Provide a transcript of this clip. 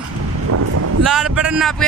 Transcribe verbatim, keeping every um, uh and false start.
लाल button आपके।